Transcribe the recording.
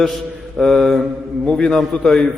Też mówi nam tutaj.